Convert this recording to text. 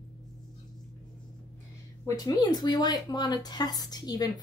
Which means we might want to test even